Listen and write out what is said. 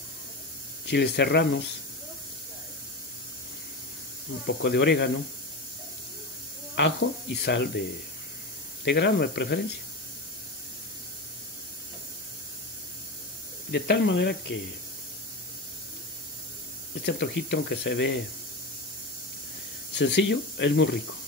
Chiles serranos, un poco de orégano, ajo y sal de grano de preferencia. De tal manera que este antojito, aunque se ve sencillo, es muy rico.